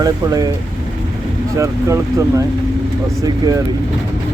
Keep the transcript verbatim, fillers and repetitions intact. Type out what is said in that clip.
നമ്മളിപ്പോൾ ചെർക്കളത്തുനിന്ന് ബസ്സിൽ കയറി.